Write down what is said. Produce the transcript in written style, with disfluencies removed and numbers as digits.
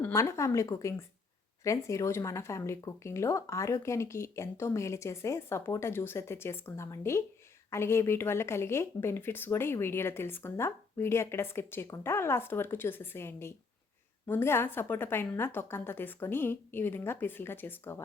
మన family cookings. Friends, ఈరోజు మన ఫ్యామిలీ కుకింగ్లో ఆరోగ్యానికి ఎంతో మేలు చేసే సపోటా జ్యూస్ అయితే చేసుకుందామండి. అలాగే వీటి వల్ల కలిగే బెనిఫిట్స్ కూడా ఈ వీడియోలో తెలుసుకుందాం. వీడియో ఎక్కడ స్కిప్ చేయకుండా లాస్ట్ వరకు చూసేసేయండి. ముందుగా సపోటా పైన ఉన్న తొక్కంతా తీసుకొని ఈ విధంగా పీసులుగా చేసుకోవాలి.